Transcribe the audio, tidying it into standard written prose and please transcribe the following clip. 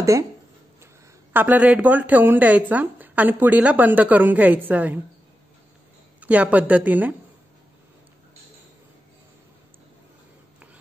आपला red ball ठेवून द्यायचा आणि पुडीला बंद करून घ्यायचं आहे या पद्धतीने.